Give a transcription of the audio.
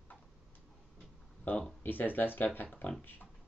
Oh, he says, let's go pack a punch.